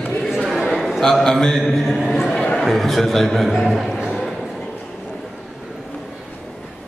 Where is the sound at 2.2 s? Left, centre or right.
Centre.